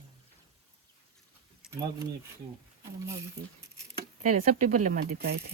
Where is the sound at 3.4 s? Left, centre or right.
Right.